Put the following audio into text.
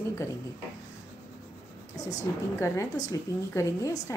नहीं करेंगे। ऐसे स्लिपिंग कर रहे हैं तो स्लिपिंग ही करेंगे।